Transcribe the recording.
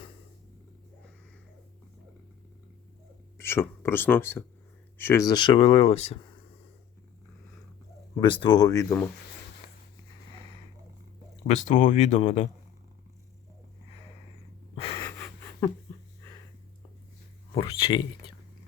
Що, проснувся? Щось зашевелилося? Без твого відома. Без твого відома, да? Мурчить.